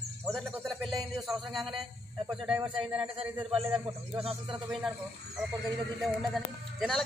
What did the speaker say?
మొదట్లో కొత్తలో పెళ్ళి అయింది, సంవత్సరం కాగానే కొంచెం డైవర్స్ అయిందని అంటే సరే ఇది పర్లేదు అనుకుంటాం. 20 సంవత్సరాల తర్వాత పోయింది అనుకో, కొంత ఇది దీంట్లో ఉండదని జనాల.